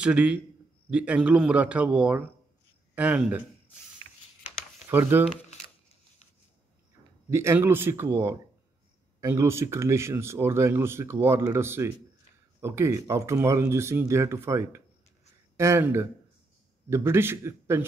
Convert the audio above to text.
Study the Anglo-Maratha War and further the Anglo-Sikh War, Anglo-Sikh relations or the Anglo-Sikh War, let us say. Okay, after Maharanjit Singh they had to fight. And the British expansion.